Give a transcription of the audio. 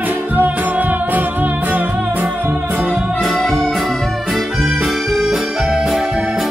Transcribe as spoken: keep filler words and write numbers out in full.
(no speech)